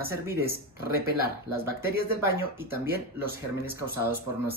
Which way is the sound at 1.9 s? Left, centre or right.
Left.